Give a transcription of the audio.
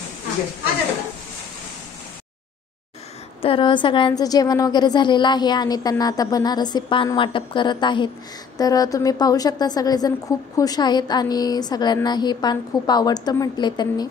तर सगळ्यांचं जेवण वगैरे झालेलं आहे आणि त्यांना आता बनारसी पान वाटप करत आहेत. तर तुम्ही पाहू शकता सगळेजण खूप खुश आहेत आणि सगळ्यांना हे पान खूप आवडतं म्हटले त्यांनी.